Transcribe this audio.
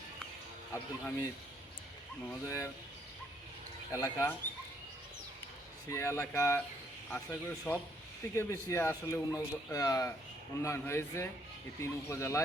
আব্দুল হামিদ মহোদয়ের এলাকা, সে এলাকা আশা করি সব থেকে বেশি আসলে উন্নয়ন হয়েছে এই তিন উপজেলায়।